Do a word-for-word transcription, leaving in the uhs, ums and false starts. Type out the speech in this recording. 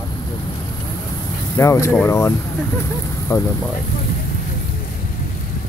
Now what's going on? Oh, never mind.